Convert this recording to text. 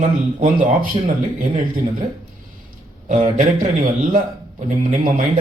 ನಾನು ಒಂದು ಆಪ್ಷನ್ನಲ್ಲಿ ಏನು ಹೇಳ್ತೀನಿ ಅಂದರೆ, ಡೈರೆಕ್ಟ್ರೆ, ನೀವೆಲ್ಲ ನಿಮ್ಮ ನಿಮ್ಮ ಮೈಂಡ್.